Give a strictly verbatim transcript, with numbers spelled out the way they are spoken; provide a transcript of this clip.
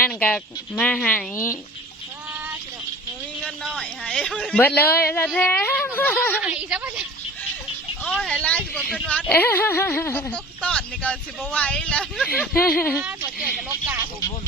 นั่นก็มาให้ มีเงินน้อยให้ เบิดเลยซะแท้ โอ้ยให้ไล่สิบ่เป็นวัด ตกตอนนี่ก็สิบ่ไหวแล้ว หัวเจอกับโลกา